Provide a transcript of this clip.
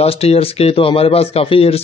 Last years के, तो हमारे पास काफ़ी ईयर्स।